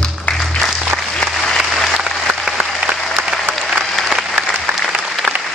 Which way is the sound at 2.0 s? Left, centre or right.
Centre.